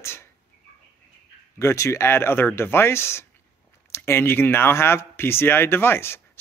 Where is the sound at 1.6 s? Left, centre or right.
Left.